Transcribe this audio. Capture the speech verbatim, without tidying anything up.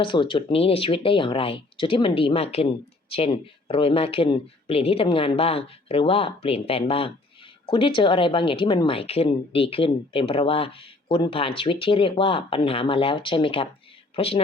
สู่จุดนี้ในชีวิตได้อย่างไร จุดที่มันดีมากขึ้น เช่น รวยมากขึ้น เปลี่ยนที่ทำงานบ้าง หรือว่าเปลี่ยนแฟนบ้าง คุณได้เจออะไรบางอย่างที่มันใหม่ขึ้น ดีขึ้น เป็นเพราะว่าคุณผ่านชีวิตที่เรียกว่าปัญหามาแล้วใช่ไหมครับ เพราะฉะนั้น